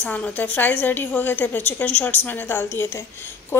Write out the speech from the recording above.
आसान होता है। फ्राइज़ रेडी हो गए थे, फिर चिकन शॉट्स मैंने डाल दिए थे।